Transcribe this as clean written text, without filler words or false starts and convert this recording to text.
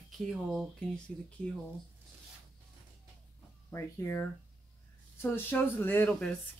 Keyhole. Can you see the keyhole? Right here. So it shows a little bit of